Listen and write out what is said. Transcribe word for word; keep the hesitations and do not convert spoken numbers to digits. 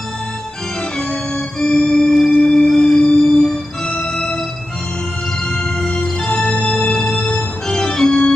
(no speech)